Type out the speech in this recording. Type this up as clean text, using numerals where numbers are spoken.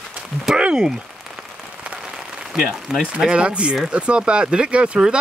Boom! Yeah, nice hole here. That's not bad. Did it go through that?